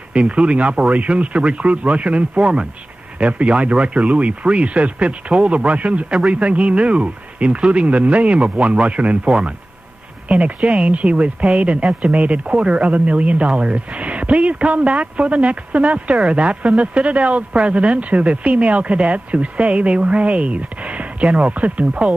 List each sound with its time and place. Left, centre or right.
0.4 s speech: right